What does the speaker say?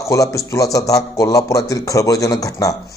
दाखवला पिस्तुलाचा धाक. कोल्हापुरातील खळबळजनक घटना.